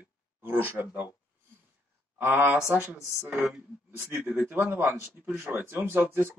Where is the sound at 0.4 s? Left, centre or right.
Right.